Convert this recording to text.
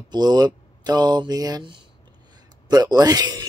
Blow up doll man. But like,